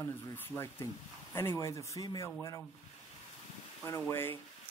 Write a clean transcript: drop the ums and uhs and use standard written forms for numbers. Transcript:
Is reflecting. Anyway, the female went away.